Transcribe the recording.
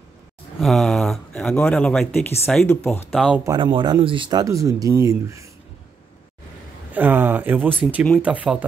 Ah, agora ela vai ter que sair do portal para morar nos Estados Unidos. Ah, eu vou sentir muita falta.